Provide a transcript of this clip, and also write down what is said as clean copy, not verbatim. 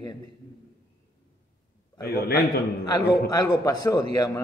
Algo pasó, digamos.